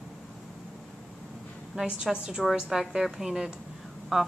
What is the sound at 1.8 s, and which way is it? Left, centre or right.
A woman's voice, centre.